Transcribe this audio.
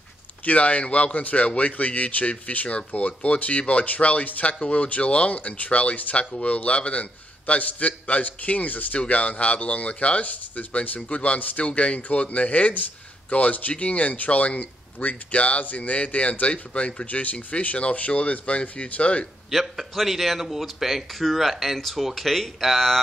G'day and welcome to our weekly YouTube fishing report, brought to you by Trelly's Tackle World Geelong and Trelly's Tackle World Laverton. Those kings are still going hard along the coast. There's been some good ones still getting caught in their heads. Guys jigging and trolling rigged gars in there down deep have been producing fish, and offshore there's been a few too. Yep, plenty down towards Bancoora and Torquay.